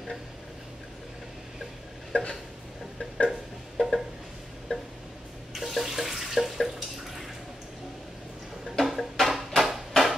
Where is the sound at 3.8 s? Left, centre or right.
Left.